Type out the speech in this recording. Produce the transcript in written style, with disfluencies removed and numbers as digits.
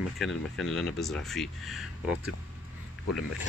ما كان المكان اللي أنا بزرع فيه رطب، كل ما كان.